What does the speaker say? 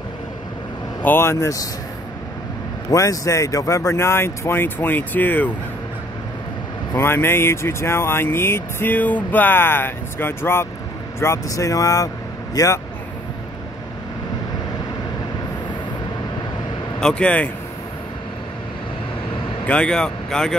On this Wednesday, November 9, 2022. For my main YouTube channel, I need to buy. It's gonna drop the signal out. Yep. Okay. Gotta go. Gotta go.